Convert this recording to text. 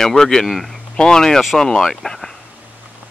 And we're getting plenty of sunlight.